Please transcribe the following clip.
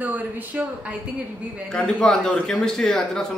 ஒரு விஷயம் I think it will be very கண்டிப்பா அந்த ஒரு கெமிஸ்ட்ரி அர்ச்சனா சொன்ன.